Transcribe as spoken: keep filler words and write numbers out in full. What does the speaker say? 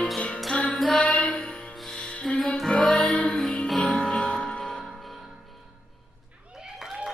Your tongue, and you're pulling me in.